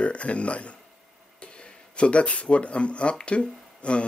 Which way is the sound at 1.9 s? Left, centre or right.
Left.